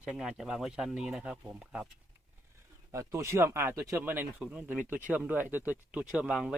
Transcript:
ใช้งานจะวางไว้ชั้นนี้นะครับ ผมครับ ตัวเชื่อมตัวเชื่อมไว้ในศูนย์จะมีตัวเชื่อมด้วยตัวเชื่อมวางไว้